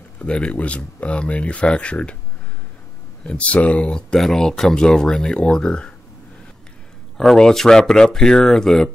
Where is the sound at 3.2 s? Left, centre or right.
Left.